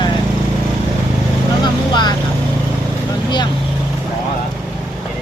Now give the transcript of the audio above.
แล้วก็เมื่อวานอ่ะ ตอนเที่ยง อ๋อเหรอ